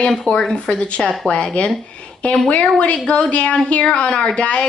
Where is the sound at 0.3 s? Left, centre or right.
Centre.